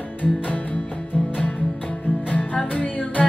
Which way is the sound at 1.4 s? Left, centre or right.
Left.